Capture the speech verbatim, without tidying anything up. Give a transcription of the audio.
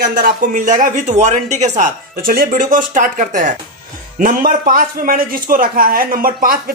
अंदर आपको मिल जाएगा विथ वारंटी के साथ। तो चलिए वीडियो को स्टार्ट करते हैं। नंबर पांच पे मैंने जिसको रखा है, नंबर पांच पे।